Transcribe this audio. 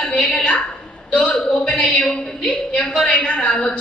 వేళలా door open అయ్యే ఉంటుంది, ఎవరైనా రావచ్చు.